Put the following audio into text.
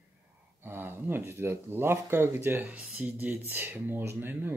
Ну, здесь лавка, где сидеть можно. Ну,